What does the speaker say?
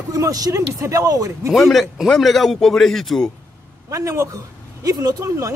Imo shiri Mbaise bịawa Owerri. Nwe mere ga wukwu obere hit o. Nwanne nwoke, even otu m nọ.